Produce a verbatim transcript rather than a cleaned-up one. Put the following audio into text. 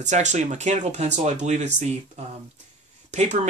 It's actually a mechanical pencil. I believe it's the um, Paper.